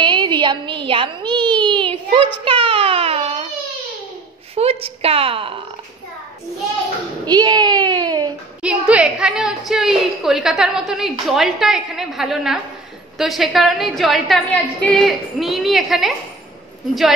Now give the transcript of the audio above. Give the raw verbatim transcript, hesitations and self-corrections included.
Yummy yummy fuchka fuchka ইয়ে। কিন্তু এখানে হচ্ছে ওই কলকাতার মতন ওই জলটা এখানে ভালো না, তো সে কারণে জলটা আমি আজকে নিইনি এখানে জল।